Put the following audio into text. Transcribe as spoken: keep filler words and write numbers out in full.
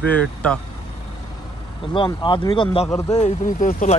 बेटा, मतलब आदमी को अंधा कर दे इतनी तेज तो लाइट।